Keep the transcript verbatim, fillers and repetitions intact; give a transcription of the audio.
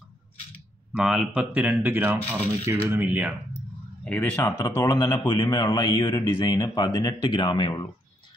നാൽപ്പത്തിരണ്ട് ഗ്രാം അറുന്നൂറ്റി എഴുപത് മില്ലിയാണ്. ഏകദേശം അത്രത്തോളം തന്നെ പൊലിമയുള്ള ഈ ഒരു ഡിസൈന് പതിനെട്ട് ഗ്രാമേ ഉള്ളൂ.